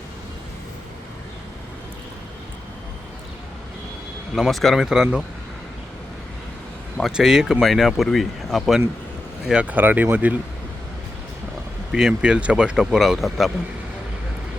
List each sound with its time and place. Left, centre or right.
4.4 s speech: centre
6.9 s speech: centre
9.5 s speech: centre
11.9 s speech: centre